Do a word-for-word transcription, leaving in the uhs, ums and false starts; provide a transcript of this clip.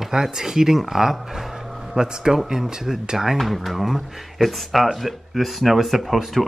That's heating up. Let's go into the dining room. It's uh, the, the snow is supposed to